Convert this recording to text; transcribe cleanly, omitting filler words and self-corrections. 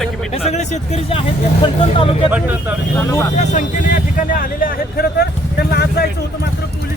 हे सगळे शेतकरी जे आहेत ते फलटण तालुक्यातून मोठ्या संख्येने या ठिकाणी आलेले आहेत. खरं तर त्यांना आज जायचं होतं, मात्र पोलीस.